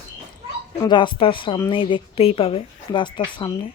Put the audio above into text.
রাস্তার সামনেই দেখতেই পাবে, রাস্তার সামনে।